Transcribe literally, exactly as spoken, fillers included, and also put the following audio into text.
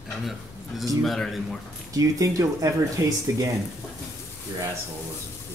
I don't know. It doesn't matter anymore. Do you think you'll ever taste again? Your asshole is.